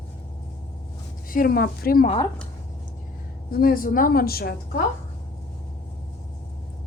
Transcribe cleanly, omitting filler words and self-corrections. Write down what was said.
Фірма Primark. Знизу на манжетках.